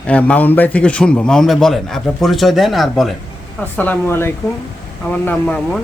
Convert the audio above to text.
মামুন ভাই থেকে শুনবো। মামুন ভাই বলেন, আপনার পরিচয় দেন আর বলেন। আসসালামু আলাইকুম, আমার নাম মামুন।